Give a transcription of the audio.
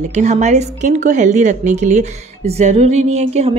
लेकिन हमारे स्किन को हेल्दी रखने के लिए ज़रूरी नहीं है कि हमें।